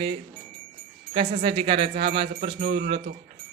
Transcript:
कशासाठी करायचा हा माझा प्रश्न होऊन राहतो.